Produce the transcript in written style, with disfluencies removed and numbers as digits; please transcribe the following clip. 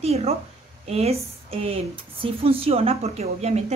Tirro sí funciona porque obviamente